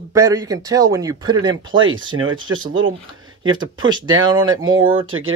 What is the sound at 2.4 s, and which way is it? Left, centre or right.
Speech, centre.